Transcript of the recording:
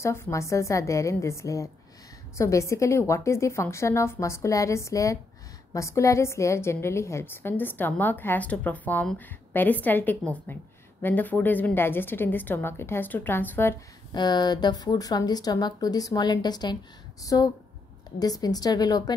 Of muscles are there in this layer. So basically, what is the function of muscularis layer? Muscularis layer generally helps when the stomach has to perform peristaltic movement. When the food has been digested in the stomach, it has to transfer the food from the stomach to the small intestine. So this sphincter will open.